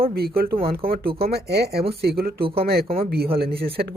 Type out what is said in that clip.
B equal to 1, 2, a এবং C equal to 2, a, b হলে নিচের সেট।